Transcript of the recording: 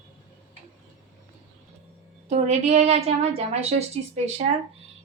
তো রেডি হয়ে গেছে আমার জামাই ষষ্ঠী স্পেশাল।